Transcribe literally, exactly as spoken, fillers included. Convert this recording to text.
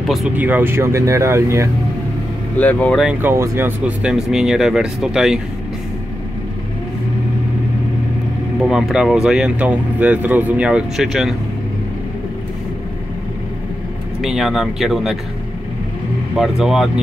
Posługiwał się generalnie lewą ręką, w związku z tym zmienię rewers tutaj, bo mam prawą zajętą ze zrozumiałych przyczyn. Zmienia nam kierunek bardzo ładnie.